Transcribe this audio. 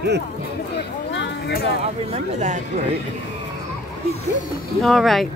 I'll remember that. All right.